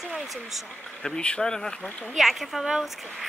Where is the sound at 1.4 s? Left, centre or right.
Centre.